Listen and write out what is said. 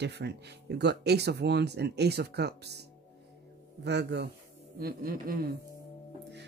different. You've got Ace of Wands and Ace of Cups. Virgo.